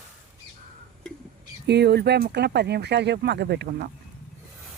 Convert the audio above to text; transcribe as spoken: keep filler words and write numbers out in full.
ఈ ఉల్లిపాయ ముక్కలను పది నిమిషాల సేపు మగ్గబెట్టుకుందాం.